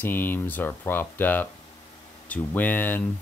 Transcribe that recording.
Teams are propped up to win.